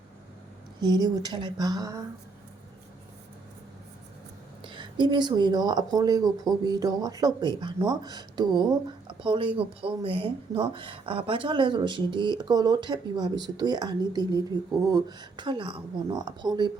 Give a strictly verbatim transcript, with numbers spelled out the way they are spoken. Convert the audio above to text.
ရေလေးကိုထည့်လိုက်ပါ။ပြီးပြီဆိုရင်တော့အဖုံးလေးကိုဖိုးပြီးတော့လှုပ်ပေးပါနော်။သူ့ကိုအဖုံးလေးကိုဖုံးမယ်နော်။အာဘာကြောင့်လဲဆိုလို့ရှိရင်ဒီအကုန်လုံးထည့်ပြီးပါပြီဆိုသူ့ရဲ့အာနိသင်လေးတွေကိုထွက်လာအောင်ပေါ့နော်။အဖုံးလေး